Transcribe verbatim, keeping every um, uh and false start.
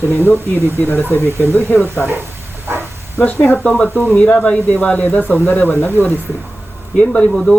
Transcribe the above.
ಈ ರೀತಿ ನಡೆಸಬೇಕೆಂದು ಹೇಳುತ್ತಾನೆ. ಪ್ರಶ್ನೆ ಹತ್ತೊಂಬತ್ತು, ಮೀರಾಬಾಯಿ ದೇವಾಲಯದ ಸೌಂದರ್ಯವನ್ನು ವಿವರಿಸ್ರಿ. ಏನು ಬರಿಬೋದು?